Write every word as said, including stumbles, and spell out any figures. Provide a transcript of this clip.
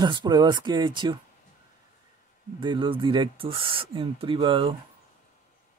Las pruebas que he hecho de los directos en privado.